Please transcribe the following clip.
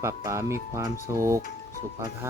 ป๊าป๊ามีความสุข สุขภา